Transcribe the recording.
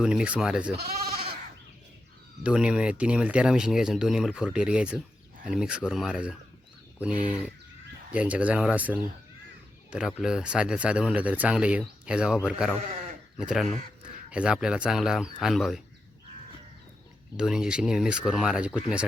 दोन्ही मिक्स मारायचं. 2 ml, 3 ml Terramycin घ्यायचं आणि 2 ml फोर्टियर घ्यायचं आणि मिक्स करून मारायचं. कोणी ज्यांच्याकडे जनावर असेल तर आपलं साधं साधं म्हणलं तर चांगलं आहे, ह्याचा वापर करावा मित्रांनो. ह्याचा आपल्याला चांगला अनुभव आहे. दोन इंजेक्शन नेहमी मिक्स करून मारायचे कुचम्यासाठी.